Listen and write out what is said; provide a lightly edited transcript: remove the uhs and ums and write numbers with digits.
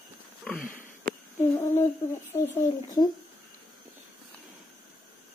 Olop sai sai likhim.